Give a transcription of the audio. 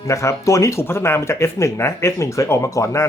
นะครับ ตัวนี้ถูกพัฒนามาจาก S1 นะ S1 เคยออกมาก่อนหน้า